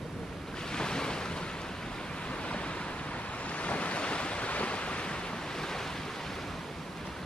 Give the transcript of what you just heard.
(no speech)